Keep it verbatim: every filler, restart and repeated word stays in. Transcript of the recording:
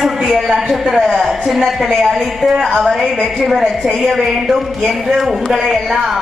சுத்தியல் நட்சத்திர சின்னத்திலே அளித்து அவரை வெற்றி பெறச் செய்ய வேண்டும் என்று உங்களை எல்லாம்.